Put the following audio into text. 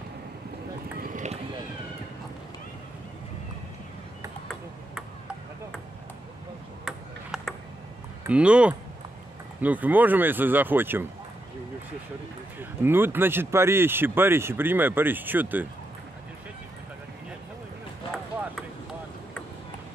Ну, можем, если захочем. Ну, значит, порезче, порезче, принимай, порезче, что ты?